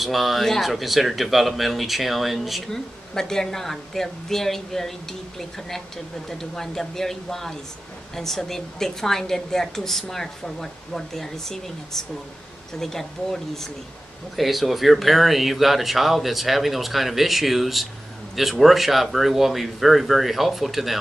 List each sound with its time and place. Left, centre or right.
0.0 s speech: centre
2.7 s a woman's voice: centre
6.3 s a woman's voice: centre